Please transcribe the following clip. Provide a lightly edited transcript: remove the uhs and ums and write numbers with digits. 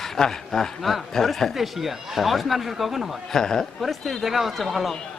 না, পরিস্থিতি শিখা সাহস মানুষের কখন হয়? হ্যাঁ হ্যাঁ। পরিস্থিতি দেখা হচ্ছে ভালো।